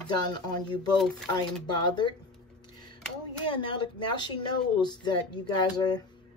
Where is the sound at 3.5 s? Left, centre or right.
Centre.